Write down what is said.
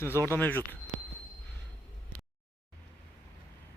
Orada mevcut.